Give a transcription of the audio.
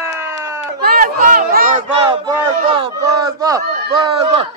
Buzz ball, buzz ball, buzz ball, buzz ball, buzz ball.